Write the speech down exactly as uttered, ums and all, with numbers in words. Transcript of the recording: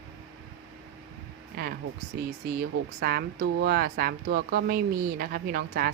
อ่าหกสี่สี่หกสามตัวสามตัวก็ไม่มีนะคะ พี่น้องจ๋า